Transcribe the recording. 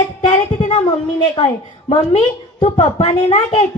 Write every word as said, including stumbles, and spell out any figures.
ત્યારે તે તેના મમ્મીને કહે, મમ્મી, તું પપ્પાને ના કહેતી.